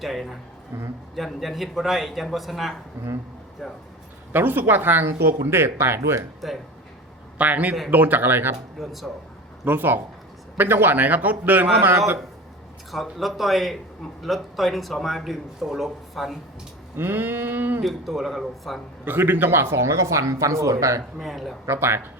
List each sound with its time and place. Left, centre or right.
0.0 s a man's voice: centre
4.3 s a man's voice: right
6.4 s a man's voice: centre
7.3 s a man's voice: right
8.8 s a man's voice: centre
9.6 s a man's voice: right
11.9 s speech: right
12.9 s a man's voice: centre
17.0 s a man's voice: right
17.8 s a man's voice: centre
19.0 s speech: right
21.2 s a man's voice: centre
21.7 s speech: right